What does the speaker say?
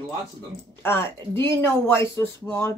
Lots of them. Do you know why it's so small?